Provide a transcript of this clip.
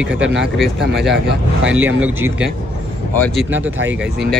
खतरनाक रेस था, मज़ा आ गया। फाइनली हम लोग जीत गए और जीतना तो था ही गाइस, इंडिया।